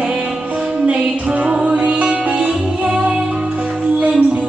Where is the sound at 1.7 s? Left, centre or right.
Right.